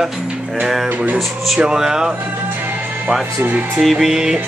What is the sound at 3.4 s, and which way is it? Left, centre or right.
Speech, right.